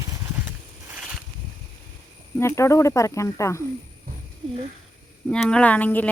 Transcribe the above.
ഞെട്ടോട് കൂടി പറിക്കണം കേട്ടോ. ഞങ്ങളാണെങ്കിൽ.